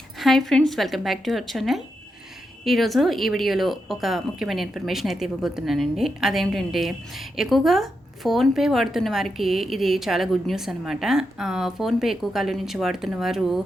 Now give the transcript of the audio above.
Hi friends, welcome back to our channel. ఈరోజు ఈ వీడియోలో ఒక ముఖ్యమైన ఇన్ఫర్మేషన్ అయితే ఇవ్వబోతున్నానండి. అదేంటంటే, ఎక్కువగా ఫోన్పే వాడుతున్న వారికి ఇది చాలా గుడ్ న్యూస్ అనమాట. ఫోన్పే ఎక్కువ కాలం నుంచి వాడుతున్న వారు